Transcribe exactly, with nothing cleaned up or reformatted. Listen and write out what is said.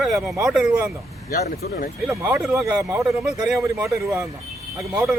மாவட்ட நிர்வாகம் தான். யாருன்னு சொல்லுங்க. இல்லை, மாவட்ட நிர்வாகம், மாவட்ட நிர்வாகம் கன்னியாகுமரி மாவட்ட நிர்வாகம் தான். அதுக்கு மாவட்ட.